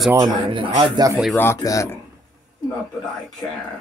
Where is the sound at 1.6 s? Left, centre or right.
Left.